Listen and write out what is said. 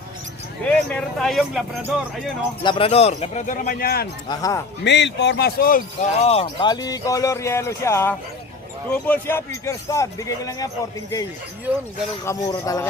Then, meron tayong Labrador. Ayun, oh. Labrador. Labrador naman yan. Aha. Male, 4 months old. Oo. Bali, color yellow siya, ha. Two balls siya, future star. Bigay ko lang yan, 14K. Yun, ganun kamura talaga.